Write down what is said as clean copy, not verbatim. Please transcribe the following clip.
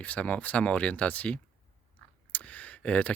W samoorientacji.